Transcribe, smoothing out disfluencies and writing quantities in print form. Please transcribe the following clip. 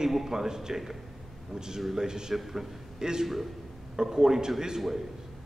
He will punish Jacob, which is a relationship with Israel, according to his ways.